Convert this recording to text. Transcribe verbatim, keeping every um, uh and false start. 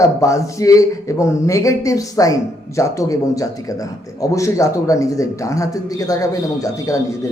বাজে এবং negative sign জাতক এবং জাতিকাদের হাতে। অবশ্যই জাতকরা নিজেদের ডান হাতের দিকে তাকাবেন এবং জাতিকারা নিজেদের।